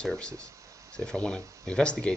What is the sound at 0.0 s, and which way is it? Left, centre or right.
Speech, centre.